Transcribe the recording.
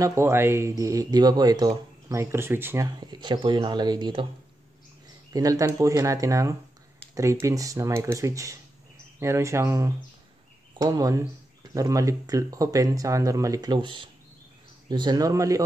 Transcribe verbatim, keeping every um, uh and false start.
Na po ay, di, di ba po ito, micro switch niya. Siya po yung nakalagay dito. Pinalitan po siya natin ng three pins na micro switch. Meron siyang common, normally open, saka normally close. Dun sa normally